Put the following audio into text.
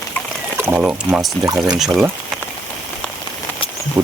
ভালো মাছ দেখা যায় ইনশাল্লাহ।